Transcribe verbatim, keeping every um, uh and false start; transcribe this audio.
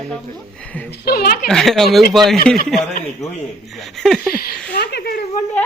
અમે ઊભા. ઉભા રહીને જોઈએ બીજાને. વાકે તેડે.